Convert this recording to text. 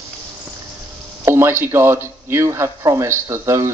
Almighty God, you have promised that those